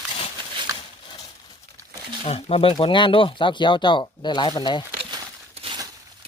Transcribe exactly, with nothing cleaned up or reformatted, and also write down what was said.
อ่ะมาเบิ่งผลงานดูสาวเขียวเจ้าได้หลายปานใด